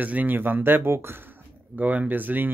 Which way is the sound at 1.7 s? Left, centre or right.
Right.